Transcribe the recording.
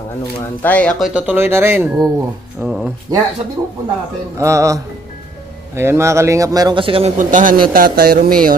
Ano man. Tay, ako itutuloy na rin. Oo. Oo. Ya, sabi ko punta natin. Oo. Ayan mga kalingap, mayroon kasi kami puntahan ni Tatay Romeo.